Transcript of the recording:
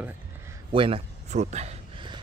Buena fruta.